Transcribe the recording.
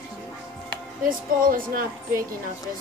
This bowl is not big enough, is